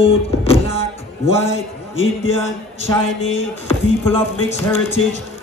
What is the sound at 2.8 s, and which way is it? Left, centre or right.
Speech, centre.